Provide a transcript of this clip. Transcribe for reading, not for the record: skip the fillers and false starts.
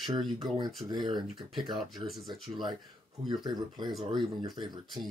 Sure you go into there and you can pick out jerseys that you like, who your favorite players are, or even your favorite team.